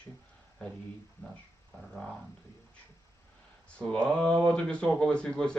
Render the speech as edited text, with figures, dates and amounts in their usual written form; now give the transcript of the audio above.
Рід наш радуючи. Слава тобі, соколе, світло.